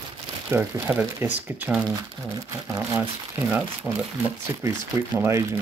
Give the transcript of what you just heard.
So if you have an es kacang ice peanuts, one of the sickly sweet Malaysian